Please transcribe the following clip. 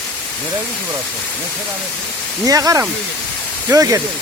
Nereydi ki burası? Ne Şelalesi? Niagara mı? Göğgedik.